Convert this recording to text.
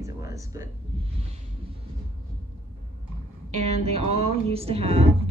It was, but and they all used to have